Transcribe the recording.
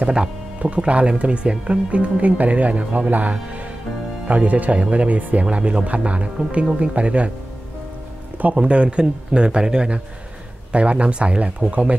จะประดับทุกๆร้านเลยมันจะมีเสียงกริ้งกริ้งกริ้งไปเรื่อยๆนะเพราะเวลา เราอยู่เฉยๆมันก็จะมีเสียงเวลามีลมพัดมานะกริ้งกริ้งกริ้งไปเรื่อยๆพอผมเดินขึ้นเนินไปเรื่อยๆนะ ไปวัดน้ำใสแหละผมก็ไม่